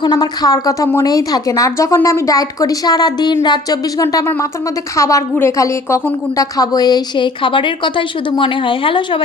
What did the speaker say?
আমার খাওয়ার কথা মনেই থাকে না। আর যখন আমি ডায়েট করি সারা দিন রাত 24 ঘন্টা আমার মাথার মধ্যে খাবার ঘুরে, খালি কখন কোনটা খাবো, এই সেই খাবারের কথাই শুধু মনে হয়। হ্যালো সবাই।